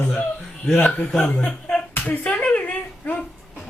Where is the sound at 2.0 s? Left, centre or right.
Left.